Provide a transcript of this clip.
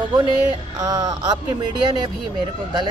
लोगों ने, आपके मीडिया ने भी मेरे को गलत।